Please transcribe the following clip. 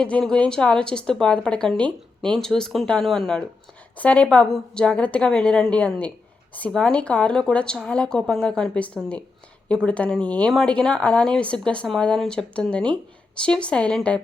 దీని గురించి ఆలోచిస్తూ బాధపడకండి, నేను చూసుకుంటాను అన్నాడు. సరే బాబు, జాగ్రత్తగా వెళ్ళిరండి అంది. శివాని కారులో కూడా చాలా కోపంగా కనిపిస్తుంది. ఇప్పుడు తనని ఏం అడిగినా అలానే విసుగ్గా సమాధానం చెప్తుందని శివ్ సైలెంట్ అయిపోయాడు.